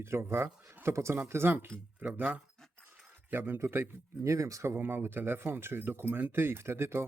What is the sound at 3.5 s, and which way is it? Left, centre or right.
Speech, right.